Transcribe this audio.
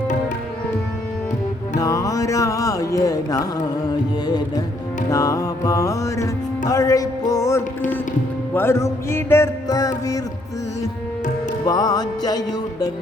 நாராயணாயன நாவார அழைப்போர்க்கு வரும் இடர் தவிர்த்து வாஞ்சையுடன்.